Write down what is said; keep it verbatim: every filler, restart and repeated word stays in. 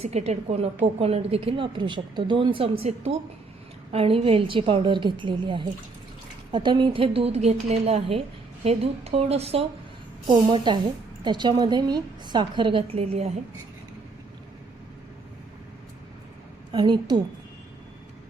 Desiccated कोन coconut देखील वापरू शकतो. दोन चमचे तूप आणि वेलची पावडर घेतलेली आहे. आता मी इथे दूध घेतलेलं आहे. हे दूध थोडंसं कोमट आहे, त्याच्यामध्ये मी साखर घातलेली आहे आणि तूप.